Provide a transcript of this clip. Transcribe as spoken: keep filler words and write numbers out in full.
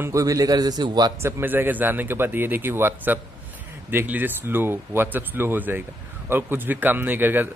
कोई भी लेकर जैसे व्हाट्सएप में जाएगा, जाने के बाद ये देखिए व्हाट्सएप देख लीजिए slow, WhatsApp slow हो जाएगा और कुछ भी काम नहीं करेगा।